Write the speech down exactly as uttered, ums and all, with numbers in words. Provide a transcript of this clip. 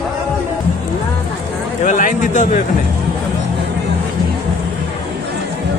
এবার লাইন দিতে হবে এখানে।